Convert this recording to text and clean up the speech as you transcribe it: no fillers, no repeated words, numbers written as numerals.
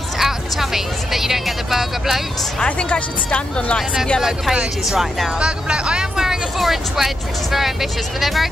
Out of the tummy so that you don't get the burger bloat. I think I should stand on like some yellow pages right now. Burger bloat. I am wearing a 4-inch wedge, which is very ambitious, but they're very